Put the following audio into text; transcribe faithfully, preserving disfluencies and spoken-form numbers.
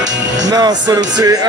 ناصر.